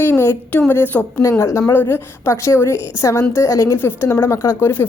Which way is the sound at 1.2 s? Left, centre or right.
Left.